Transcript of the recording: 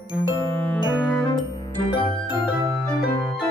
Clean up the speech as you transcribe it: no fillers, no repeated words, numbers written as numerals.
(no speech)